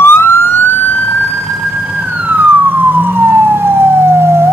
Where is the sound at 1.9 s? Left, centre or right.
Right.